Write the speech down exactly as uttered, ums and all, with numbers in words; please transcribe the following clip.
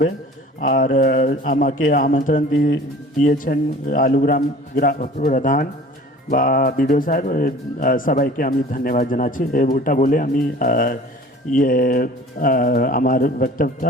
আর আহ, আমাকে আমন্ত্রণ দিয়ে- দিয়েছেন আলুগ্রাম গ্রা- প্রধান বা বিডিও সাহেব, আহ, সবাইকে আমি ধন্যবাদ জানাচ্ছি। ওটা বলে আমি আহ, ইয়ে আহ, আমার বক্তব্যটা।